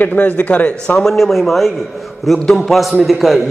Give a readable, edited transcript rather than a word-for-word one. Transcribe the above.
Match दिखा रहे, सामान्य महिमा आएगी, और एकदम पास में दिखा है।